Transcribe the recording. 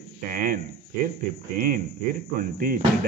10, फिर 15, फिर 20, फिर।